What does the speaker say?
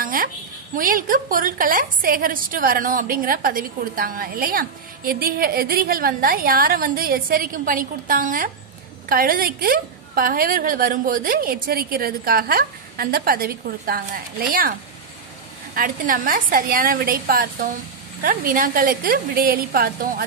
முயலுக்கு பொருட்களை சேகரிச்சுட்டு வரணும் அப்படிங்கிற பதவி கொடுத்தாங்க இல்லையா? எதிரிகள் வந்தா யாரை வந்து எச்சரிக்கும் பணி கொடுத்தாங்க? கழுதைக்கு பகைவர்கள் வரும்போது எச்சரிக்கிறதுக்காக அந்த பதவி கொடுத்தாங்க இல்லையா? அடுத்து நம்ம சரியான விடை பார்த்தோம். அப்புறம் வினாக்களுக்கு விடையளி பார்த்தோம்.